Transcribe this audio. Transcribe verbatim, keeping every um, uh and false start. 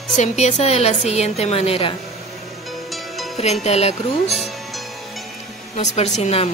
Se empieza de la siguiente manera. Frente a la cruz, nos persinamos.